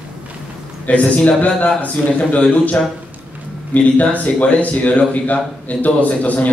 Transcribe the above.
El CECIM La Plata ha sido un ejemplo de lucha, militancia y coherencia ideológica en todos estos años.